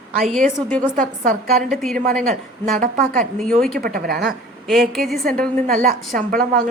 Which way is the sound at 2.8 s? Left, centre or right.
Right.